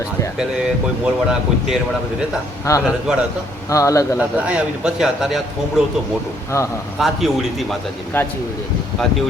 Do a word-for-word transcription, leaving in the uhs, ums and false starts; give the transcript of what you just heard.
થયા. પેલે કોઈ મોરવાડા, કોઈ તેરવાડા બધે રહેતા. પેલા હા, હા. રજવાડા હતા. હા, અલગ અલગ. અહીંયા આવીને બસ્યા. તારે આ થોમડો હતો મોટો. હા હા હા કાચી ઉડી હતી માતાજીની. કાચી ઉડી હતી. કાચી.